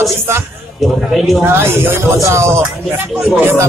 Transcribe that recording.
Pista. Nada, y hoy me he encontrado bien.